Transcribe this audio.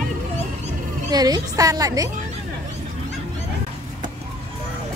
Ready? Stand like this.